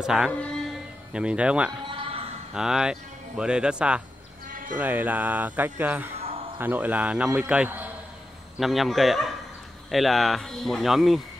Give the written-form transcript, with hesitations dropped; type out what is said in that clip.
Sáng nhà mình thấy không ạ? Đấy, bờ đây rất xa. Chỗ này là cách Hà Nội là 50 cây, 55 cây ạ. Đây là một nhóm.